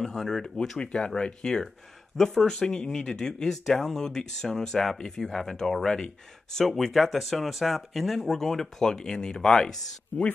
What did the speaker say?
100, which we've got right here. The first thing you need to do is download the Sonos app if you haven't already. So we've got the Sonos app, and then we're going to plug in the device. We